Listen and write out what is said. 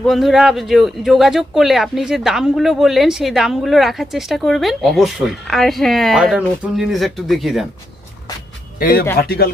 বন্ধুরা যোগাযোগ করলে আপনি যে দামগুলো বললেন সেই দামগুলো রাখার চেষ্টা করবেন। অবশ্যই। আর হ্যাঁ, আর একটা নতুন জিনিস একটু দেখিয়ে দেন, এই যে ভার্টিক্যাল।